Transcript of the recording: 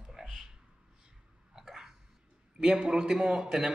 Poner acá. Bien, por último tenemos